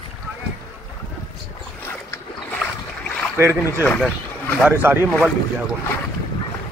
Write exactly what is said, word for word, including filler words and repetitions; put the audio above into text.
पेड़ के नीचे चलते हैं, बारिश आ रही है, मोबाइल भीग जाएगा।